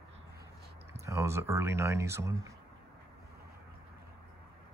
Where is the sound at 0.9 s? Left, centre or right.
Centre.